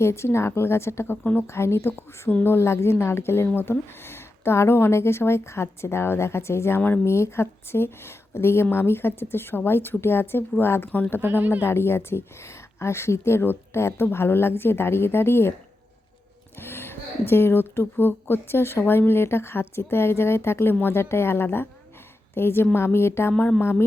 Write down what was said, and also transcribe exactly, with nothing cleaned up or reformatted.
খেয়েছি, নারকেল গাছেরটা কখনো খাইনি, তো খুব সুন্দর লাগছে নারকেলের মতন। তো আরও অনেকে সবাই খাচ্ছে, দাঁড়াও দেখাচ্ছে। এই যে আমার মেয়ে খাচ্ছে, ওদিকে মামি খাচ্ছে, তো সবাই ছুটে আছে। পুরো আধ ঘন্টা ধরে আমরা দাঁড়িয়ে আছি। আর শীতের রোদটা এত ভালো লাগছে দাঁড়িয়ে দাঁড়িয়ে, যে রোদটা উপভোগ করছে আর সবাই মিলে এটা খাচ্ছি। তো এক জায়গায় থাকলে মজাটাই আলাদা। তো এই যে মামি, এটা আমার মামি।